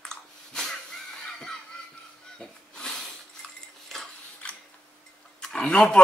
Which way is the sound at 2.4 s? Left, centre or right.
Centre.